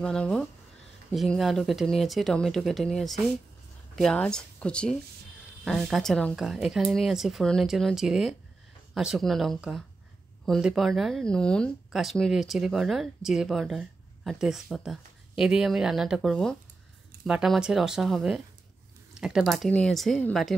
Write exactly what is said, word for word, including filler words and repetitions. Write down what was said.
বানাবো। ঝিঙ্গা আলু কেটে নিয়েছি, টমেটো কেটে নিয়েছি, পেঁয়াজ কুচি আর কাঁচা লঙ্কা। এখানে নিয়েছি ফোড়নের জন্য জিরে আর শুকনো লঙ্কা, হলদি পাউডার, নুন, কাশ্মীরি red chilli powder, জিরে পাউডার আর তেজপাতা। এ দিয়ে আমি রান্নাটা করব। বাটা মাছের রসা হবে। একটা বাটি নিয়েছি, বাটির।